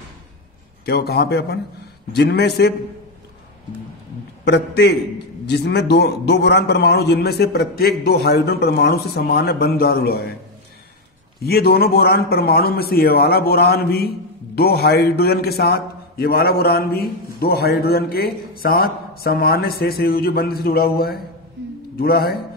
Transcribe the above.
क्या वो कहां पे अपन, जिनमें से प्रत्येक, जिसमें दो बोरान परमाणु जिनमें से प्रत्येक दो हाइड्रोजन परमाणु से सामान्य बंध द्वारा जुड़ा है। ये दोनों बोरान परमाणु में से ये वाला बोरान भी दो हाइड्रोजन के साथ, ये वाला बोरान भी दो हाइड्रोजन के साथ सामान्य सहसंयोजी बंध से जुड़ा हुआ है, जुड़ा है।